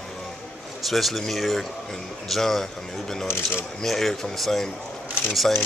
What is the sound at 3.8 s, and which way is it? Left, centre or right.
Speech, centre.